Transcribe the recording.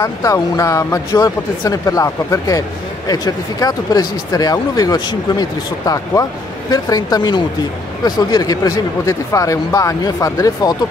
Vanta una maggiore protezione per l'acqua perché è certificato per resistere a 1,5 metri sott'acqua per 30 minuti. Questo vuol dire che per esempio potete fare un bagno e fare delle foto.